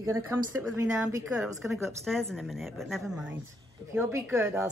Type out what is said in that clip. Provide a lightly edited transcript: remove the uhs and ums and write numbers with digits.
You're going to come sit with me now and be good. I was going to go upstairs in a minute, but never mind. If you'll be good, I'll